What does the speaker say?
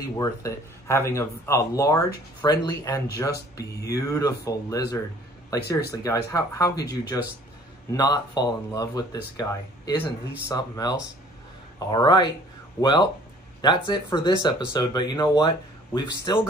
Worth it having a large, friendly, and just beautiful lizard. Like, seriously, guys, how could you just not fall in love with this guy? Isn't he something else? All right, well, that's it for this episode, but you know what? We've still